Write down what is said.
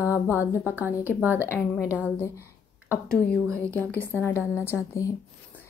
बाद में पकाने के बाद एंड में डाल दें। Up to you है कि आप किस तरह डालना चाहते हैं।